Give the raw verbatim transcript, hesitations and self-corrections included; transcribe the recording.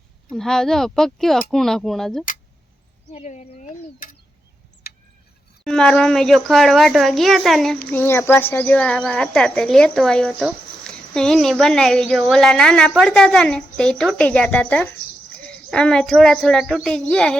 અને હા, જો પગ કેવા કૂણા કૂણા જો. મારા મમ્મી જો ખડ વાઢવા ગયા હતા ને, અહીંયા પાછા જો આવા હતા તે લેતો આવ્યો હતો, એની બનાવી. જો ઓલા નાના પડતા હતા ને તે તૂટી જતા હતા, આમાં થોડા થોડા તૂટી જ ગયા છે.